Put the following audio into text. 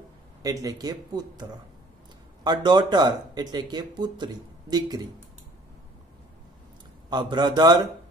એટલે કે પુત્ર. અ ડોટર એટલે કે પુત્રી, દીકરી. અ બ્રધર.